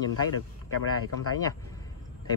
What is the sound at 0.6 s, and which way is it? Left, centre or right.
Speech, left.